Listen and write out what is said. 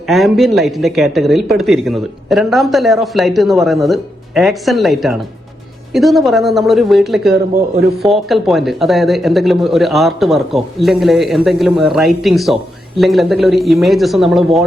Ambient ലൈറ്റിന്റെ കാറ്റഗറിയിൽ പെടുത്തിയിരിക്കുന്നത്. രണ്ടാമത്തെ layer of light എന്ന് പറയുന്നത് ആക്സന്റ് ലൈറ്റ് ആണ്. ഇതെന്ന് പറയുന്നത് നമ്മളൊരു വീട്ടിൽ കയറുമ്പോൾ ഒരു ഫോക്കൽ പോയിന്റ്, അതായത് എന്തെങ്കിലും ഒരു ആർട്ട് വർക്കോ ഇല്ലെങ്കിൽ എന്തെങ്കിലും റൈറ്റിങ്സോ ഇല്ലെങ്കിൽ എന്തെങ്കിലും ഒരു ഇമേജസ് നമ്മൾ വാൾ